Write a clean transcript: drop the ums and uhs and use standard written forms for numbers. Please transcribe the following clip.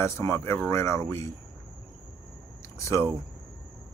Last time I've ever ran out of weed. So.